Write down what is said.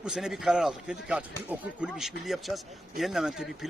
Bu sene bir karar aldık. Dedik ki artık bir okul kulüp işbirliği yapacağız. Yeni Levent'te bir